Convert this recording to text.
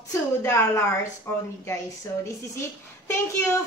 $2 only, guys. So this is it. Thank you.